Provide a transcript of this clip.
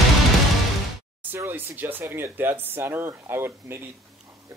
Necessarily suggest having it dead center. I would maybe.